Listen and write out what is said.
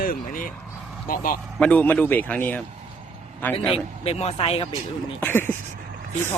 ริ่มอันนี้เบาะ มาดูเบรกครั้งนี้ครับทาง เป็นเบรกมอไซค์ครับเบรกรุ่นนี้สีท